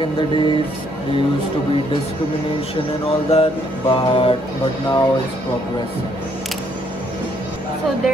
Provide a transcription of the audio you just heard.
In the days, there used to be discrimination and all that, but now it's progressing. So there.